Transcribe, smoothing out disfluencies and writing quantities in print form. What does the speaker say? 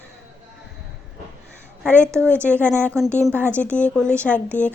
আর এই তো এই যে এখানে এখন ডিম ভাজি দিয়ে কলি শাক দিয়ে।